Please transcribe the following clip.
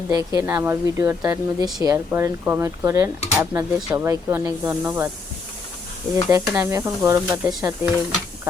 দেখেন, আমার ভিডিওটার মধ্যে শেয়ার করেন, কমেন্ট করেন। আপনাদের সবাইকে অনেক ধন্যবাদ। এই যে দেখেন, আমি এখন গরম ভাতের সাথে।